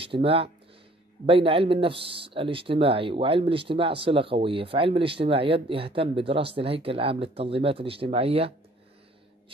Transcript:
الاجتماع. بين علم النفس الاجتماعي وعلم الاجتماع صلة قوية، فعلم الاجتماع يهتم بدراسة الهيكل العام للتنظيمات الاجتماعية.